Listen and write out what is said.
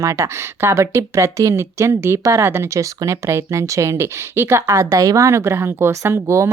కాబట్టి ప్రతి నిత్యం దీపారాధన చేసుకునే ప్రయత్నం చేయండి. ఇక ఆ దైవానుగ్రహం కోసం.